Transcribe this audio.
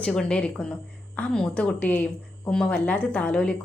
കൊണ്ടേയിരിക്കുന്നു. ആ മൂത്ത കുട്ടിയെയും ഉമ്മ വല്ലാതെ താലോലിക്കുന്നു.